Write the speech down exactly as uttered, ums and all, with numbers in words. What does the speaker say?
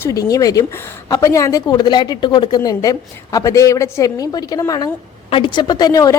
ചുരുങ്ങി വരും. അപ്പം ഞാൻ ദേ കൂടുതലായിട്ട് ഇട്ട് കൊടുക്കുന്നുണ്ട്. അപ്പോൾ ദേ ഇവിടെ ചെമ്മീൻ പൊരിക്കണ മണം അടിച്ചപ്പോൾ തന്നെ.